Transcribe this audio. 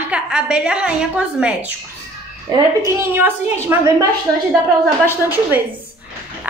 Marca Abelha Rainha Cosméticos. Ele é pequenininho assim, gente, mas vem bastante, dá pra usar bastante vezes.